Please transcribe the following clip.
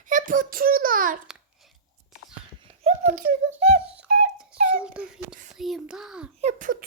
Hep atıyorlar. Hep atıyorlar. Hep, hep. Solda videodayım da. Hep.